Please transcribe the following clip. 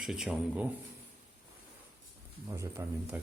Przeciągu. Może pamiętacie.